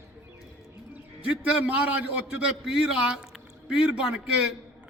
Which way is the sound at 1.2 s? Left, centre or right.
Centre.